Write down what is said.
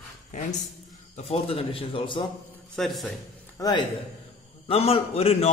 Hence the fourth condition is also satisfied. അതായത് നമ്മൾ ഒരു